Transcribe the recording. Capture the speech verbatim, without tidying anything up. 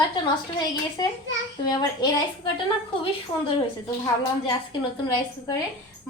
একটা নষ্ট হয়ে গিয়েছে। তুমি আবার এই রাইস কুকারটা না খুবই সুন্দর হয়েছে, তো ভাবলাম যে আজকে নতুন রাইস কুকারে।